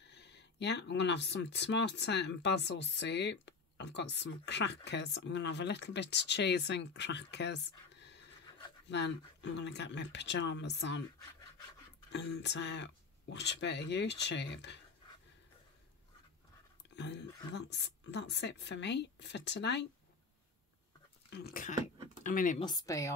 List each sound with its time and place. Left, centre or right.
0.0 s speech: left
12.1 s speech: left
16.9 s speech: left
21.3 s speech: left
22.7 s speech: centre